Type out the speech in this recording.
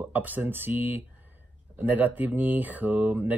Absencí negativních.